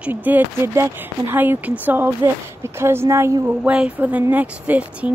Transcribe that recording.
You did today and how you can solve it, because now you away for the next 15.